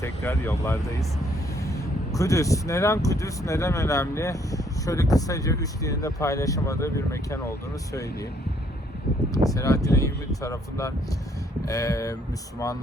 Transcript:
Tekrar yollardayız. Kudüs. Neden Kudüs? Neden önemli? Şöyle kısaca üç dininde paylaşamadığı bir mekan olduğunu söyleyeyim. Selahaddin Eyyubi tarafından Müslümanlar.